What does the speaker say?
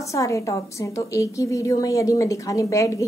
सारे टॉप्स हैं, तो एक ही वीडियो में यदि मैं दिखाने बैठ गई।